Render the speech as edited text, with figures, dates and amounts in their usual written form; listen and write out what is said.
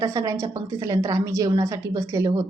आता सगळ्यांच्या पंक्ती झाल्यानंतर आम्ही जेवणासाठी बसलेलो होतो.